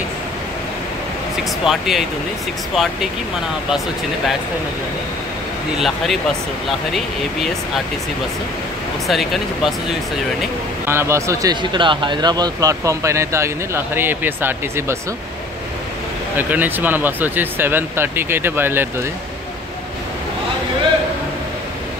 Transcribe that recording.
6:40 అవుతుంది. 6:40కి మన బస్సు వచ్చింది. బ్యాక్ సైడ్ చూడండి, ఇది Lahari bus, Lahari APS RTC bus. ఒకసారి ఇక్కడ నుంచి బస్సు చూపిస్తా చూడండి. మన బస్సు వచ్చేసి ఇక్కడ హైదరాబాద్ ప్లాట్ఫామ్ పైన అయితే ఆగింది, లహరి APS RTC bus. ఇక్కడ నుంచి మన బస్సు వచ్చేసి 7:30కి అయితే బయలుదేరుతుంది.